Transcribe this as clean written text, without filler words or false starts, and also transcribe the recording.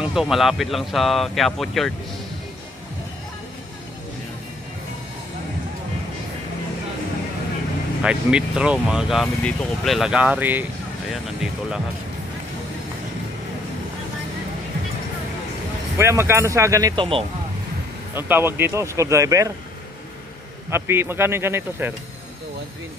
To, malapit lang sa Quiapo Church. Kahit metro, mga gamit dito, kuple, lagari. Ayan, nandito lahat. Kuya, magkano sa ganito mo? Ang tawag dito, screwdriver? Api, magkano yung ganito, sir? Ito, 120.